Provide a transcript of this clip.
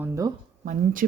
ఉందో, మంచి.